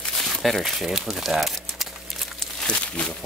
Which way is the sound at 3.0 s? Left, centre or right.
Left.